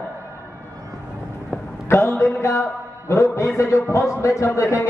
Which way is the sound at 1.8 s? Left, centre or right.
Left.